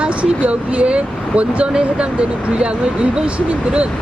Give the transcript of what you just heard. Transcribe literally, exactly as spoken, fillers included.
사십여 기의 원전에 해당되는 분량을 일본 시민들은.